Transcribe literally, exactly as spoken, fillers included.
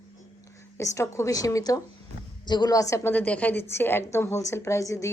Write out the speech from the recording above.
Stock খুবই সীমিত, যেগুলো আছে আপনাদের দেখাই দিচ্ছি, একদম হোলসেল প্রাইসে দিয়ে।